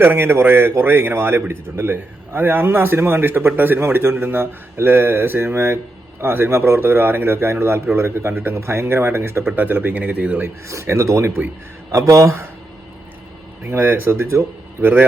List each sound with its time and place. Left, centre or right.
0.0 s a man's voice: right
9.6 s speech: right
10.4 s speech: right
11.9 s speech: right
13.7 s a man's voice: right